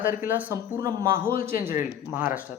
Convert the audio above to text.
तारखेला संपूर्ण माहोल चेंज राहील महाराष्ट्रात.